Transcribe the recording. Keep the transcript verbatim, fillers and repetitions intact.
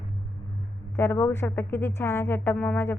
तर बघू शकता किती छान अशा टम्म माझ्या.